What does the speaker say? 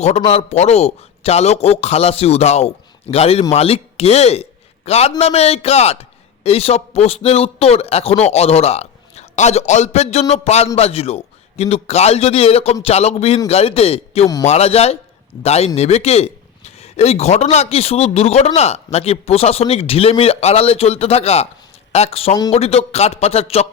ঘটনার পরও চালক ও খালাসি উধাও। গাড়ির মালিক কে? কার নামে এই কাঠ? এইসব প্রশ্নের উত্তর এখনও অধরা। আজ অল্পের জন্য প্রাণ বাঁচল, কিন্তু কাল যদি এরকম চালকবিহীন গাড়িতে কেউ মারা যায়, দায় নেবে কে? এই ঘটনা কি শুধু দুর্ঘটনা, নাকি প্রশাসনিক ঢিলেমির আড়ালে চলতে থাকা এক সংগঠিত কাঠ পাচার চক্র?